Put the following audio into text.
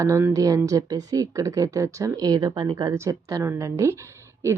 ఉంది అని చెప్పేసి ఇక్కడికైతే వచ్చాం. ఏదో పని కాదు, చెప్తాను ఉండండి. ఇది.